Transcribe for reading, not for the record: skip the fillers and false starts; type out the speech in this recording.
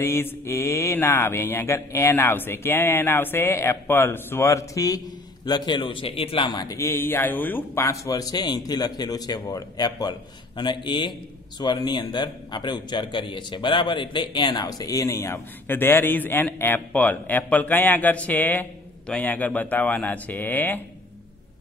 Is a ના આવે, અહીંયા આગળ એન આવશે. કેમ એન આવશે? એપલ સ્વરથી લખેલું છે એટલા માટે. એ ઈ આઈ ઓ યુ પાંચ સ્વર છે, અહીંથી લખેલું છે વર્ડ એપલ, અને એ સ્વરની અંદર આપણે ઉચ્ચાર કરીએ છીએ, બરાબર? એટલે એન આવશે, એ નહીં આવે. There is an apple. Apple કઈ આગળ છે? તો અહીંયા આગળ બતાવવાના છે.